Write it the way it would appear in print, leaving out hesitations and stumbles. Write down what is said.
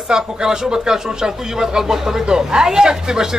Saabku kala shubadkaa shuushaan ku yimaad qalboobtamido. Shakti bashir.